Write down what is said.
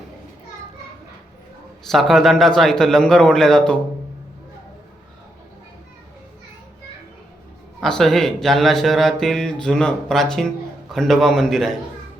साखळदंडाचा इथं लंगर ओढला जातो. असं हे जालना शहरातील जुनं प्राचीन खंडोबा मंदिर आहे.